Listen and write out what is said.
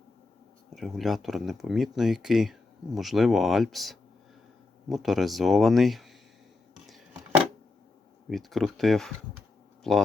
Регулятор непомітно який, можливо, Альпс. Моторизований. Відкрутив.